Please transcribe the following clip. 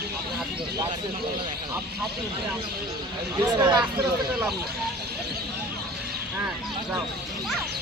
হ্যাঁ, যাও।